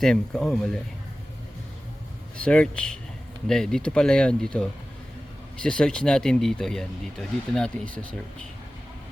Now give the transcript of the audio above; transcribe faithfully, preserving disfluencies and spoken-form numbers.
Oh, mali. Search. Hindi, dito pala yan, dito. Isa-search natin dito, yan, dito. Dito natin isa-search.